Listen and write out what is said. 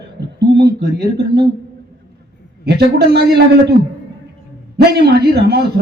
तू मग करिअर करणं याच्या कुठं नादी लागला तू? नाही नाही, माझी रामावर.